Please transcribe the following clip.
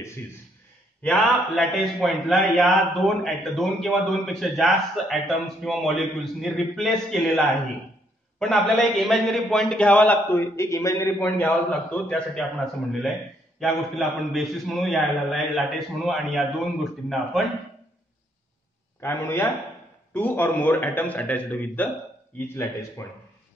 Basis. या lattice पॉइंटला या दोन किंवा दोन पेक्षा जास्त ॲटम्स किंवा मॉलिक्युल्सनी रिप्लेस केलेला आहे. पण आपल्याला एक इमॅजिनरी पॉइंट घ्यावा लागतो, एक इमॅजिनरी पॉइंट घ्यावाच लागतो. त्यासाठी आपण असं म्हणलेलं आहे, या गोष्टीला आपण बेसिस म्हणू, या लॅटिस म्हणू आणि या दोन गोष्टींना आपण काय म्हणूया? Two or more atoms attached with the each lattice point.